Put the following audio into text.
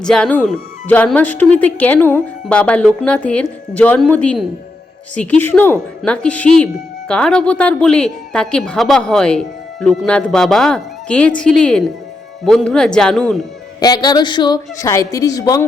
জানুন জন্মাষ্টমীতে কেন বাবা লোকনাথের জন্মদিন? শ্রীকৃষ্ণ নাকি শিব, কার অবতার বলে তাকে ভাবা হয়? লোকনাথ বাবা কে ছিলেন? বন্ধুরা জানুন, 1137।